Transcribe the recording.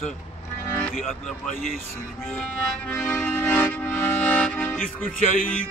Ты одна в моей судьбе. И скучаю.